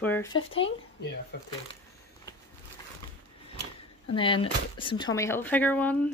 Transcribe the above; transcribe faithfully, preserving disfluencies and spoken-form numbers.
Were fifteen? Yeah, fifteen. And then some Tommy Hilfiger ones.